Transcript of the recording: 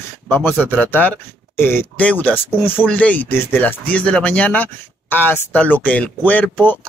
Vamos a tratar deudas, un full day desde las 10 de la mañana hasta lo que el cuerpo